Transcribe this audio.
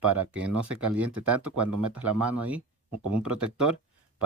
para que no se caliente tanto cuando metas la mano ahí, como un protector.